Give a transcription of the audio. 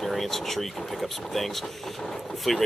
Experience, and sure you can pick up some things. Fleet.